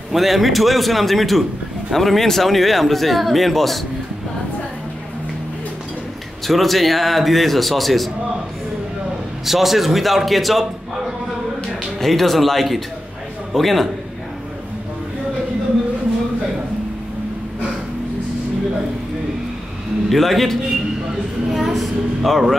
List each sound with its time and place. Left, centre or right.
0.1 s speech: centre
6.4 s speech: centre
9.5 s speech: centre
12.0 s a man's voice: centre
20.1 s speech: centre
21.5 s a sound: centre